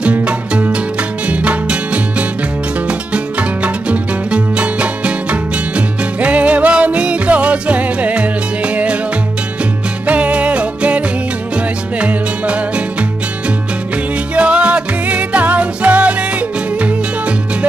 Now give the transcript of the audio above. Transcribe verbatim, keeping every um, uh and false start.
Qué bonito se ve el cielo, pero qué lindo es el mar. Y yo aquí tan solito.